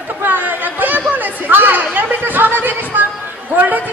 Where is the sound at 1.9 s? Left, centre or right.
Right.